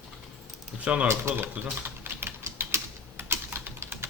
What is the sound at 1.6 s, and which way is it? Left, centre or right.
Typing, right.